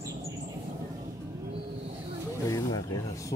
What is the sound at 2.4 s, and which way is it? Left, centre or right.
Snake, left.